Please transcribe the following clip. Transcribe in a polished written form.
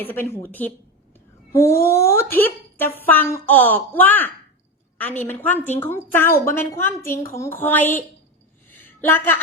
จะเป็นหูทิพย์ หูทิพย์จะฟังออกว่า อันนี้มันความจริงของเจ้า บ่แม่นความจริงของข้อย แล้วก็